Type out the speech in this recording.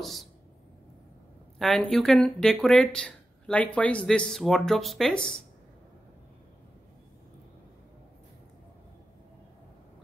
And you can decorate likewise this wardrobe space.